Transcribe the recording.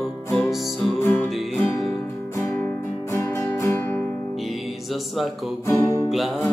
Posudi, iza svakog ugla.